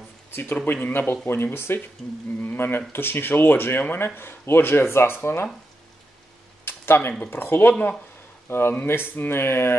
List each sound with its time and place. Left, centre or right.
0.3 s a man's voice: left
6.6 s a sound: left
7.2 s a man's voice: left